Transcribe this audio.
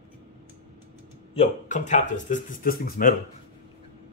Yo, come tap this. This thing's metal.